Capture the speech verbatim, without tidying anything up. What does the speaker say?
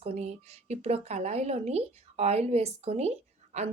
ఇప్పుడు ఒక కళాయిలోని ఆయిల్ వేసుకొని.